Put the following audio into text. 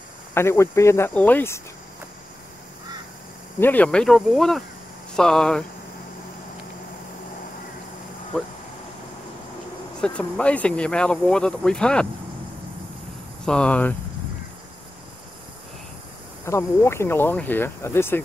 And it would be in at least nearly a metre of water. So it's amazing the amount of water that we've had. So, and I'm walking along here, and this